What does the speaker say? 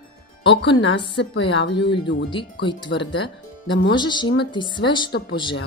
Oko nas se pojavljuju ljudi koji tvrde da možeš imati sve što poželiš.